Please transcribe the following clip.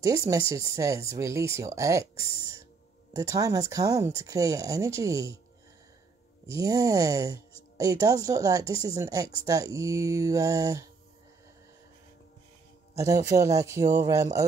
This message says, release your ex. The time has come to clear your energy. Yeah, it does look like this is an ex that you, I don't feel like you're